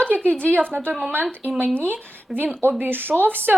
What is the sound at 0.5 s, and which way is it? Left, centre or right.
Speech, right.